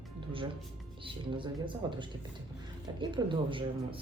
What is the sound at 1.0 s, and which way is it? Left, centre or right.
A woman's voice, centre.